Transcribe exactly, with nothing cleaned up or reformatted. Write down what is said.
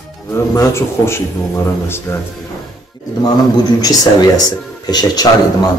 Və mənə çox xoş idi onlara məsləhət vermək. İdmanın bugünkü səviyyəsi, peşəkar idman.